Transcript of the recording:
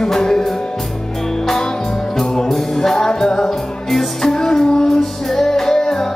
Knowing that love is to share.